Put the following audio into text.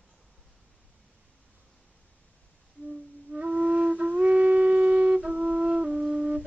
(no speech)